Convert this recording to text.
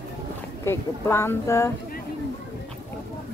Kijk, de planten.